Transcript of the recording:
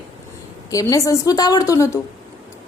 કે એમને સંસ્કૃત આવડતું નહોતું.